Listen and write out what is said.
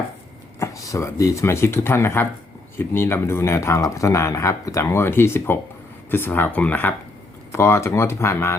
สวัสดีสมาชิกทุกท่านนะครับ คลิปนี้เรามาดูแนวทางเราพัฒนานะครับ ประจำงวดวันที่ 16 พฤษภาคมนะครับ ก็จากงวดที่ผ่านมา